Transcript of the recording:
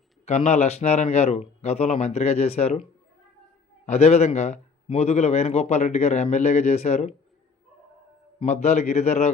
కన్నా లక్ష్మీనారాయణ గారు గతంలో మంత్రిగా చేశారు. అదేవిధంగా మోదుగుల వేణుగోపాల్ రెడ్డి గారు ఎమ్మెల్యేగా చేశారు. మద్దాల గిరిధర్రావు.